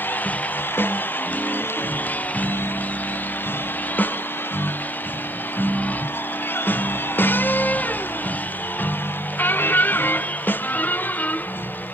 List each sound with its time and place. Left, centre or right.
5.6 s music: left
9.4 s music: left